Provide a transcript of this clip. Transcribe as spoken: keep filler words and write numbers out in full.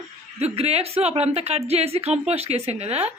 ఇది గ్రేప్స్ అప్పుడంతా కట్ చేసి కంపోస్ట్ చేసాం కదా.